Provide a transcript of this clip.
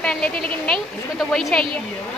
पहन लेती, लेकिन नहीं, इसको तो वही चाहिए।